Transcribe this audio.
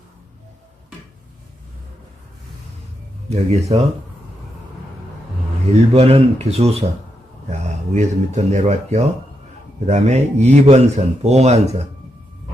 여기서 1번은 기수선. 자, 위에서 밑으로 내려왔죠. 그 다음에 2번 선, 봉안선.